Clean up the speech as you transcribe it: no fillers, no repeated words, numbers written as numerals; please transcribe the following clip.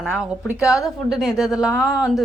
அவங்க பிடிக்காத ஃபுட்டுன்னு எது எதெல்லாம் வந்து.